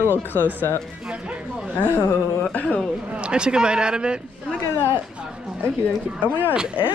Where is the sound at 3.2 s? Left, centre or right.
Centre.